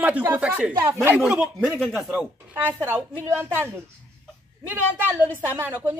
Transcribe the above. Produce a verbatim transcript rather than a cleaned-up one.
Ma t'i ko taxe. Ayi bolo bɔ. Mɛ ne kan ka sara o. K'a sara miliyɔn tan lolu. Miliyɔn tan lolu sama na ko.